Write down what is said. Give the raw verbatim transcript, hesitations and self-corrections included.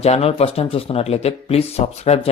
Channel first time చూస్తున్నట్లయితే please subscribe.